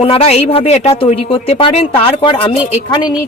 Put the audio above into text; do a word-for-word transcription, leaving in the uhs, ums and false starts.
ওনারা এইভাবে এটা তৈরি করতে পারেন। তারপর আমি এখানে নিয়ে।